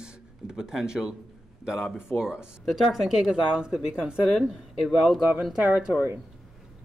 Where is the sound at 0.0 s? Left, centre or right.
Centre.